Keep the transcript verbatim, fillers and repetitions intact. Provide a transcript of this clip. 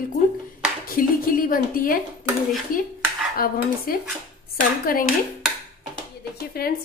बिल्कुल खिली खिली बनती है। तो ये देखिए अब हम इसे सर्व करेंगे। ये देखिए फ्रेंड्स।